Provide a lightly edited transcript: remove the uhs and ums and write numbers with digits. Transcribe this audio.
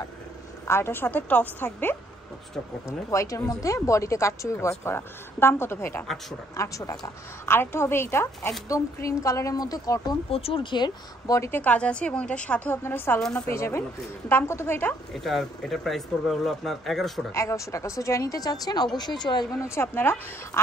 আর এটার সাথে টপস থাকবে টপসটা কটনের, হোয়াইটের মধ্যে, বডিতে কাটচুপি ওয়ার্ক করা। দাম কত ভাই এটা? 800 টাকা। 800 টাকা। আরেকটা হবে এইটা, একদম ক্রিম কালারের মধ্যে কটন, প্রচুর ঘের, বডিতে কাজ আছে এবং এটার সাথেও আপনারা সালোয়ার পেয়ে যাবেন। দাম কত ভাই এটা? এটা প্রাইস পড়বে হলো আপনার 1100 টাকা। 1100 টাকা। সো যারা নিতে চাচ্ছেন অবশ্যই চলে আসবেন হচ্ছে আপনারা।